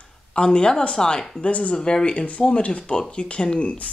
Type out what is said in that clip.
On the other side, this is a very informative book. You can